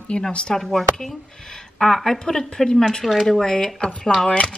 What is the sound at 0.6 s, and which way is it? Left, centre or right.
Speech, centre.